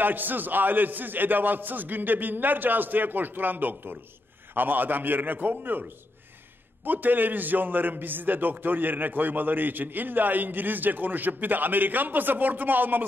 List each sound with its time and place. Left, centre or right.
0.0 s a man's voice: right